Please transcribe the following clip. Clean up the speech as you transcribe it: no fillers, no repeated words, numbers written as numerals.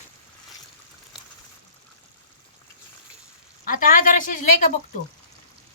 आता जरा शिजलंय का बघतो.